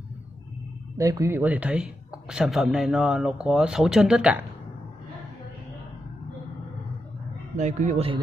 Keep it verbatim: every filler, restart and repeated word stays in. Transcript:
Đây quý vị có thể thấy sản phẩm này nó nó có sáu chân tất cả. Đây quý vị có thể.